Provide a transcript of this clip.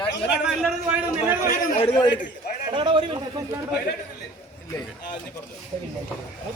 എല്ലാവരും. ഒരു മിനിറ്റ്.